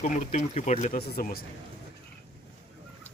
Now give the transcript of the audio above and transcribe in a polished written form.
मृत्युमुखी पडलेत असं समजतं.